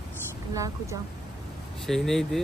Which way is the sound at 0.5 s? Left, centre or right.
Centre.